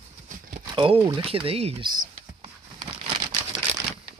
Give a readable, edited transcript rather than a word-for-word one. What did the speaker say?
Oh, look at these.